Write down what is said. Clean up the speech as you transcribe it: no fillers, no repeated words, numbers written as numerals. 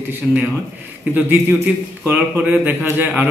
নেওয়া হয়, কিন্তু দ্বিতীয়টি করার পরে দেখা যায় আরও।